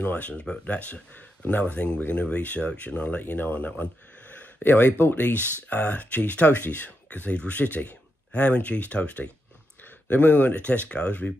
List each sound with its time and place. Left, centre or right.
0.0 s speech: left
4.6 s speech: left